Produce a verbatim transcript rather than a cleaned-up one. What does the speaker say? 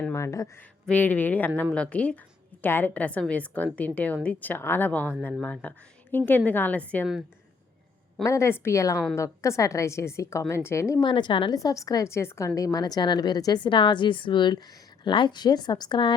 అనమాట. వేడి వేడి అన్నంలోకి క్యారెట్ రసం వేసుకొని తింటే ఉంది, చాలా బాగుందన్నమాట. ఇంకెందుకు ఆలస్యం, మన రెసిపీ ఎలా ఉందో ఒక్కసారి ట్రై చేసి కామెంట్ చేయండి. మన ఛానల్ని సబ్స్క్రైబ్ చేసుకోండి. మన ఛానల్ పేరు వచ్చేసి Raji's world. Like, share, subscribe.